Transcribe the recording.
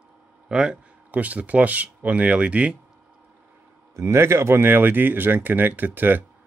Right, goes to the plus on the LED. The negative on the LED is then connected to